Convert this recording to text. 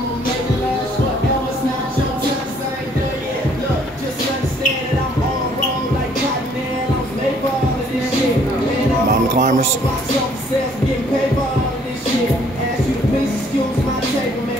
Mountain climbers.